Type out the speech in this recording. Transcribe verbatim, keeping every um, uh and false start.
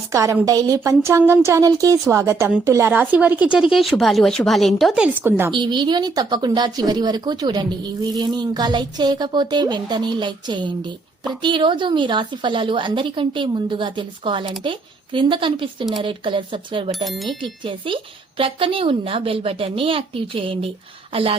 నమస్కారం. డైలీ పంచాంగం ఛానల్ కి స్వాగతం. తులా రాశి వారికి జరిగే శుభాలు అశుభాలేంటో తెలుసుకుందాం. ఈ వీడియోని తప్పకుండా చివరి వరకు చూడండి. ఈ వీడియోని ఇంకా లైక్ చేయకపోతే వెంటనే లైక్ చేయండి. ప్రతిరోజు మీ రాశి ఫలాలు అందరికంటే ముందుగా తెలుసుకోవాలంటే క్రింద కనిపిస్తున్న red colour subscribe button ని క్లిక్ చేసి ప్రక్కనే ఉన్న బెల్ బటన్ ని యాక్టివ్ చేయండి. అలా.